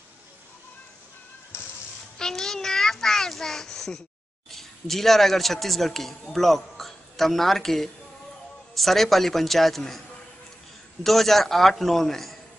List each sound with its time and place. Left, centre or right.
1.5 s music: left
2.1 s a child's voice: centre
11.1 s a man's voice: centre